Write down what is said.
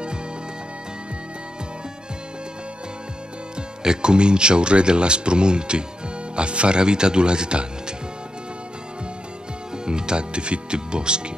E cumincia u re dell'Asprumunti a fari a vita dû latitanti. Nta ddi fitti boschi.